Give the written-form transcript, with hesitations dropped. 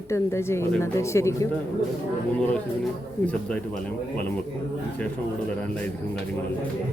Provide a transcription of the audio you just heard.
എന്താ ചെയ്യുന്നത് ശരിക്കും? 3 പ്രാവശ്യത്തിന് നിശബ്ദമായിട്ട് വലം വെക്കും. അതിനുശേഷം ഇവിടെ വരാനുള്ള ഐതിഹ്യവും കാര്യങ്ങളെല്ലാം.